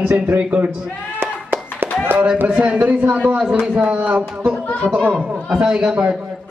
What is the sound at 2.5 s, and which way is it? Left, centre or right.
Speech, right.